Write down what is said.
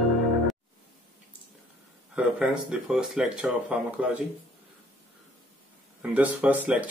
Hello friends, the first lecture of pharmacology. In this first lecture,